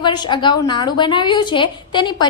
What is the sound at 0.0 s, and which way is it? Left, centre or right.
A woman's voice, centre.